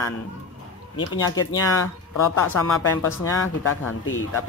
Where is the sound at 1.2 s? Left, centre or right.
Centre.